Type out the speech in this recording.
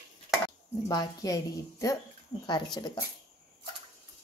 ബാക്കി അരിയിട്ട് അരച്ചെടുക്കാം.